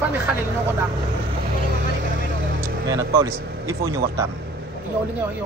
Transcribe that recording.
Famille Khalil ñoo ko daan. Mais nag Pawlish, il faut ñu waxtaan. Yow li ngay wax yow.